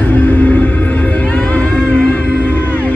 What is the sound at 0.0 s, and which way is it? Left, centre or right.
Music, left.